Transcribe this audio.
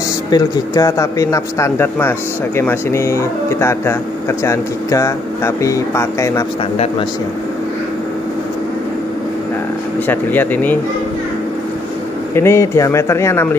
Spill giga tapi nap standar mas. Oke mas, ini kita ada kerjaan giga tapi pakai nap standar mas ya. Nah, bisa dilihat ini diameternya 65.